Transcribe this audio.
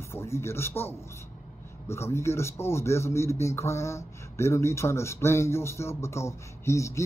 Before you get exposed. Because when you get exposed, there's no need to be crying. They don't need trying to explain yourself because he's